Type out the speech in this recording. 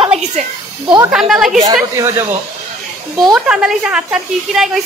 লাগিছে, বহুত ঠাণ্ডা লাগিছে। হৈ যাব। বহুত ঠাণ্ডা লাগিছে, হাত চাত খিৰখিৰাই গৈছে।